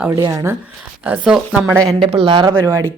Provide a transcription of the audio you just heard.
അവിടെയാണ്. സോ നമ്മുടെ എന്റെ പിള്ളേരുടെ പരിപാടി.